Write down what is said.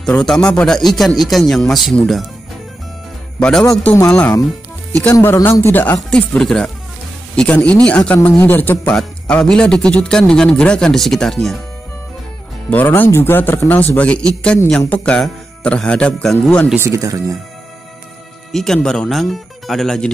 Terutama pada ikan-ikan yang masih muda. Pada waktu malam, ikan baronang tidak aktif bergerak. Ikan ini akan menghindar cepat apabila dikejutkan dengan gerakan di sekitarnya. Baronang juga terkenal sebagai ikan yang peka terhadap gangguan di sekitarnya. Ikan baronang adalah jenis